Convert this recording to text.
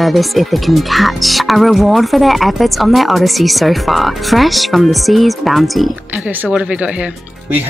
This Ithacan catch, a reward for their efforts on their odyssey so far, fresh from the sea's bounty. Okay, so what have we got here? We